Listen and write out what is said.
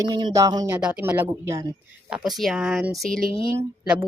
Ganyan yung dahon niya, dati malago yan. Tapos yan, siling labu.